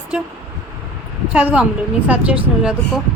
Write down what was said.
చదువు అమ్ములు, నీ సబ్జెక్ట్స్ నువ్వు చదువుకో.